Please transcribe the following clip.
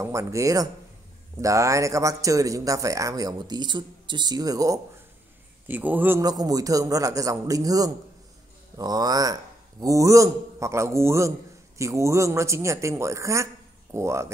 Đóng bàn ghế thôi. Đấy, các bác chơi thì chúng ta phải am hiểu một tí chút xíu về gỗ. Thì gỗ hương nó có mùi thơm, đó là cái dòng đinh hương. Đó, gù hương hoặc là gù hương. Thì gù hương nó chính là tên gọi khác của.